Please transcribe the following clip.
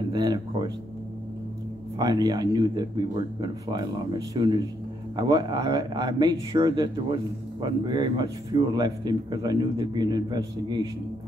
And then, of course, finally I knew that we weren't going to fly long. As soon as I made sure that there wasn't very much fuel left in, because I knew there'd be an investigation.